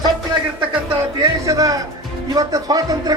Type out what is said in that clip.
ಸೊಪ್ಪನಾಗಿರ್ತಕ್ಕಂಥ ದೇಶದ ಇವತ್ತು ಸ್ವಾತಂತ್ರ್ಯ.